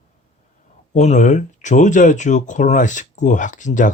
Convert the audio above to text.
오늘 조지아주 코로나19 확진자.